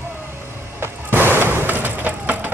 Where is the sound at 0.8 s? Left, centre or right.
Right.